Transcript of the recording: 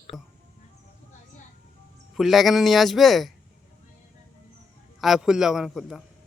ফুলটা এখানে নিয়ে আসবে? আর ফুল দাও, ওখানে ফুল দাও।